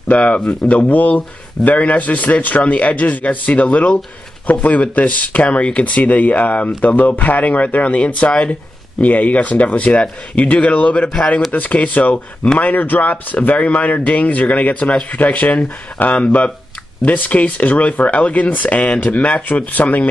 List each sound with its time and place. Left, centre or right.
0.1 s speech: left